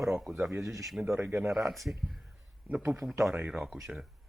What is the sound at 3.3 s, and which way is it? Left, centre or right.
Speech, right.